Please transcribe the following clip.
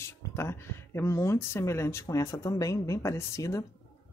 Tá? É muito semelhante com essa também, bem parecida.